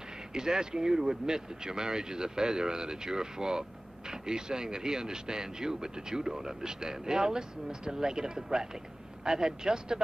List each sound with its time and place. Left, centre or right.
0.3 s speech: right